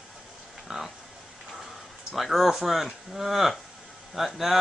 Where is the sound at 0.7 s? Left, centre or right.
Centre.